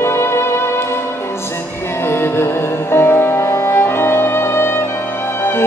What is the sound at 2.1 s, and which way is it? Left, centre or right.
Music, left.